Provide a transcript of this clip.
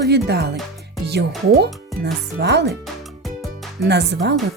Розповідали, його назвали.